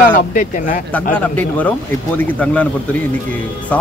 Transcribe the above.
Update என்ன? தங்லான் update வரும். இப்போதைக்கு தங்லானை பொறுத்தவரையும் இன்னைக்கு.